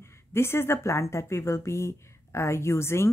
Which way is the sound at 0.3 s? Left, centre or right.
Left.